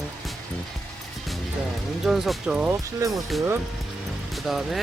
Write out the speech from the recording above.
자, 운전석 쪽 실내 모습, 그 다음에.